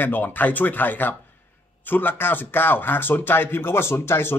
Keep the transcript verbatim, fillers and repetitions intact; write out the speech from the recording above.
นอนไทยช่วยไทยครับ ชุดละ เก้าสิบเก้า หากสนใจพิมพ์คำว่าสนใจสน